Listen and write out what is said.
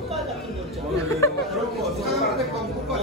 같은 거 있잖아. 그런 거.